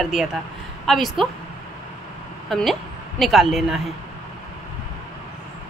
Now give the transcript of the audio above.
दिया था। अब इसको हमने निकाल लेना है।